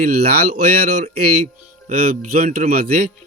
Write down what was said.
লাল ওয়্যারের এই জয়েন্টের মাঝে।